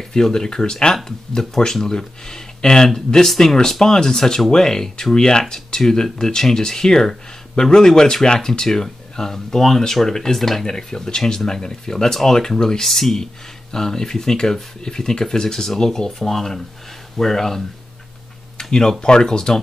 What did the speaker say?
Field that occurs at the portion of the loop. And this thing responds in such a way to react to the changes here, but really what it's reacting to, the long and the short of it, is the magnetic field, the change of the magnetic field. That's all it can really see. If you think of physics as a local phenomenon where particles don't